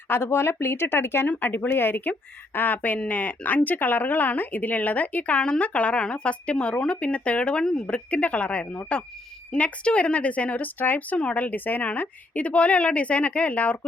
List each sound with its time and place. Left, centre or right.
0.1 s speech: left
1.3 s a woman's voice: left
7.6 s speech: centre
7.9 s a woman's voice: left
10.8 s speech: left
11.2 s a woman's voice: left